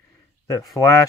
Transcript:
that flash.